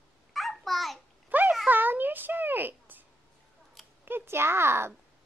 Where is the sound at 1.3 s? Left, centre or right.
Right.